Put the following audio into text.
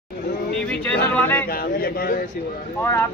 TV channel वाले और आप।